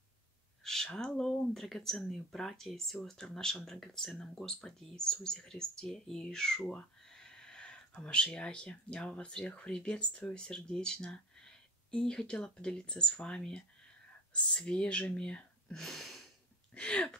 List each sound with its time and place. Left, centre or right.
0.9 s speech: centre
15.7 s a sound: centre
16.7 s speech: centre